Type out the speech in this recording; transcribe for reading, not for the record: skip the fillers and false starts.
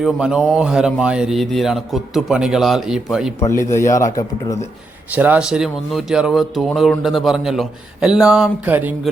മനോഹരമായ രീതിയിലാണ് കൊത്തുപണികളാൽ ഈ പള്ളി തയ്യാറാക്കപ്പെട്ടിട്ടുള്ളത്. ശരാശരി 360 തൂണുകളുണ്ടെന്ന് പറഞ്ഞല്ലോ. എല്ലാം കരിങ്കൽ.